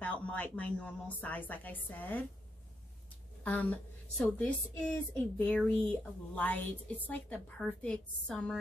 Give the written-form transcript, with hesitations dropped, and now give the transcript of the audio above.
About my normal size, like I said. So this is a very light, it's like the perfect summer.